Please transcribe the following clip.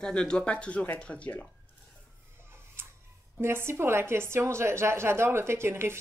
Ça ne doit pas toujours être violent. Merci pour la question. J'adore le fait qu'il y ait une